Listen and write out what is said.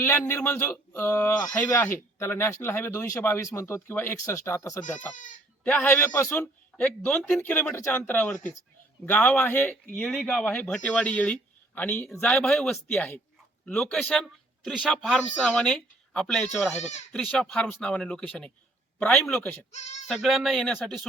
कल्याण निर्मल जो हायवे आहे, त्याला नॅशनल हायवे 222 म्हणतो किंवा 61 आता सध्याचा, त्या हायवे पासून एक 2-3 किलोमीटरच्या अंतरावरतीच गाव आहे, येळी गाव आहे, भटेवाडी येळी आणि जायभाये वस्ती आहे. लोकेशन त्रिशा फार्म्स नावाने आपल्या याच्यावर आहे बघ, त्रिशा फार्म्स नावाने लोकेशन आहे. प्राईम लोकेशन, सगळ्यांना येण्यासाठी.